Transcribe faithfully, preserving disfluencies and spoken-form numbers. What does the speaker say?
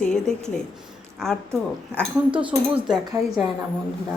চেয়ে দেখলে আর তো এখন তো সবুজ দেখাই যায় না বন্ধুরা।